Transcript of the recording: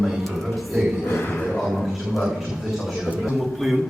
Gerekli tedbirleri almak için var gücümüzle çalışıyoruz. Mutluyum.